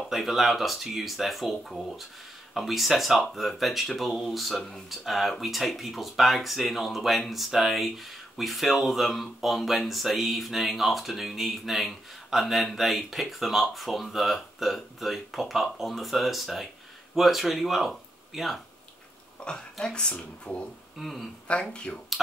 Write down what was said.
They've allowed us to use their forecourt, and we set up the vegetables, and we take people's bags in on the Wednesday. We fill them on Wednesday evening, afternoon, evening, and then they pick them up from the pop-up on the Thursday. Works really well, yeah. Excellent, Paul. Thank you.